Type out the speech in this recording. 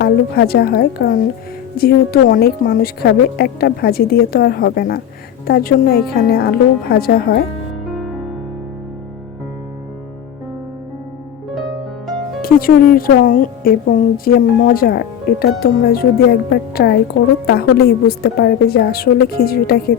আলু ভাজা হয়, কারণ যেহেতু অনেক মানুষ খাবে, একটা ভাজি দিয়ে তো আর হবে না, তার জন্য এখানে আলু ভাজা হয়। খিচুড়ির রং এবং যে মজার, এটা তোমরা যদি একবার ট্রাই করো তাহলেই বুঝতে পারবে যে আসলে খিচুড়িটা খেতে।